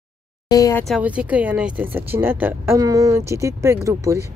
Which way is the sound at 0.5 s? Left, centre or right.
Centre.